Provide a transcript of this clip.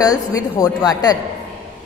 With hot water.